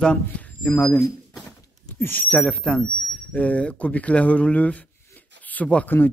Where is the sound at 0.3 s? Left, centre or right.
Centre.